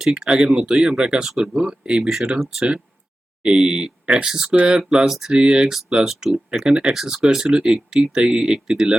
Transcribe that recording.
ঠিক আগের মতোই আমরা কাজ করব। এই বিষয়টা হচ্ছে এই x square plus 3x plus 2, এখানে এক্স স্কোয়ার ছিল একটি, তাই একটি দিলাম।